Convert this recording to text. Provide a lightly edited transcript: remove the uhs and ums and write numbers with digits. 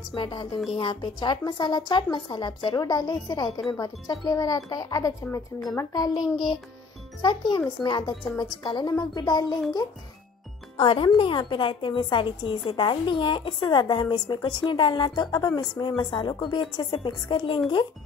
मैं डाल दूंगी यहाँ पे चाट मसाला। चाट मसाला आप ज़रूर डालें, इससे रायते में बहुत अच्छा फ्लेवर आता है। आधा चम्मच हम नमक डाल लेंगे, साथ ही हम इसमें आधा चम्मच काला नमक भी डाल लेंगे। और हमने यहाँ पे रायते में सारी चीज़ें डाल ली हैं, इससे ज़्यादा हमें इसमें कुछ नहीं डालना। तो अब हम इसमें मसालों को भी अच्छे से मिक्स कर लेंगे।